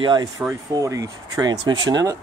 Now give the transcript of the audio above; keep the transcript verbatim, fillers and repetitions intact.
The A three forty transmission in it.